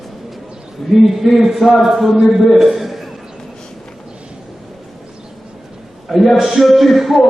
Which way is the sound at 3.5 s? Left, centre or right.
Left.